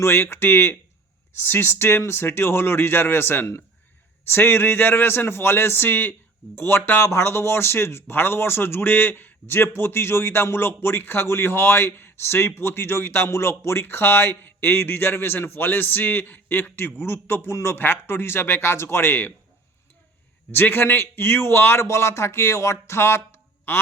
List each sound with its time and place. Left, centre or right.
0.0 s a man's voice: left
20.5 s a man's voice: left